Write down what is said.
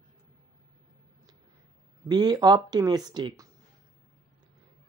Be optimistic.